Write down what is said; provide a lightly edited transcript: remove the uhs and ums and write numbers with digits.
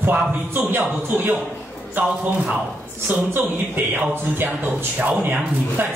发挥重要的作用，沟通好深圳与北澳之间的桥梁纽带。